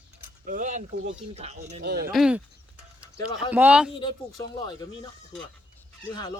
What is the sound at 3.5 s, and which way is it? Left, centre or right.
Speech, centre.